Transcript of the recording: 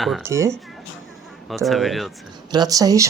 দিয়ে। হচ্ছে ভিডিও হচ্ছে। রাজশাহী।